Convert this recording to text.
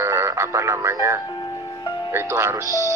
Apa namanya, itu harus.